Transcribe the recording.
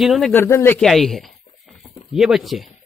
जिन्होंने गर्दन लेके आई है ये बच्चे।